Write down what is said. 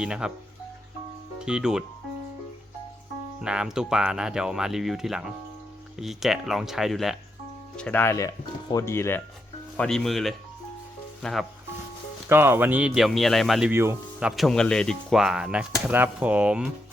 นะครับ ที่ดูด น้ำตู้ปลานะ เดี๋ยวมารีวิวทีหลัง เมื่อกี้แกะลองใช้ดูแล้ว ใช้ได้เลยโคตรดีเลย พอดีมือเลย นะครับ ก็วันนี้เดี๋ยวมีอะไรมารีวิวรับชมกันเลยดีกว่านะครับผม